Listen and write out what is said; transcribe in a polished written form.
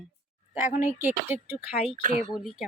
তো এখন এই কেকটা একটু খাই, খেয়ে বলি কেমন।